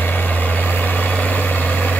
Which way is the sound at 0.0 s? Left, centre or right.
Left.